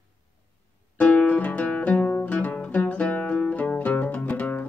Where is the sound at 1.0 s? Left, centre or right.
Left.